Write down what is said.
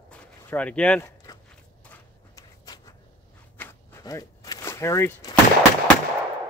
Try it again. All right, parries.